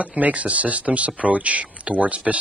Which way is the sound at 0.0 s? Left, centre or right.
Right.